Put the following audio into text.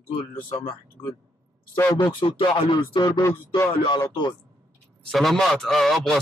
قول لو سمحت، قول ستاربكس وتحلية، ستاربكس وتحلية على طول. سلامات، أبغى.